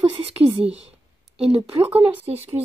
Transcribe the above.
Faut s'excuser. Et ne plus recommencer. S'excuser.